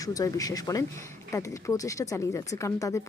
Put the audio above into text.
সুজয় বিশ্বাস বলেন, তাদের প্রচেষ্টা চালিয়ে যাচ্ছে, কারণ তাদের।